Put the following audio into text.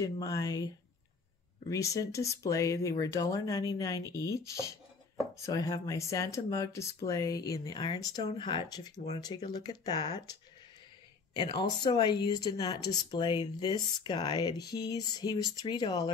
In my recent display, they were $1.99 each. So I have my Santa mug display in the Ironstone Hutch if you want to take a look at that. And also I used in that display this guy, and he was $3.